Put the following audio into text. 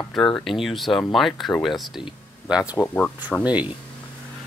And use a micro SD. That's what worked for me.